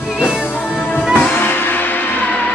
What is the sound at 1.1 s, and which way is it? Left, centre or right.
Music, left.